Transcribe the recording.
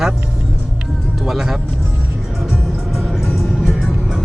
ครับ จวนแล้วครับ